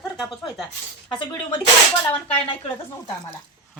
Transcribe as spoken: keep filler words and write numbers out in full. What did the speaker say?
थरकापच व्हायचा. असं व्हिडिओ मध्ये काय बोलावं आणि काय नाही कळतच नव्हतं आम्हाला.